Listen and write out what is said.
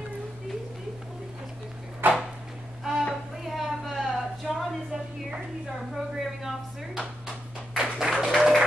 Please, please, please, please, please. We have John is up here. He's our programming officer.